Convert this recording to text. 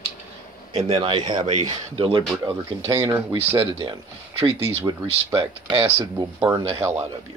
And then I have a deliberate other container we set it in. Treat these with respect. Acid will burn the hell out of you.